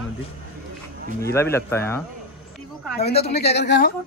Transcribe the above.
मंदिर मेला भी लगता है यहाँ। रविंद्र, तुमने क्या कर खाया?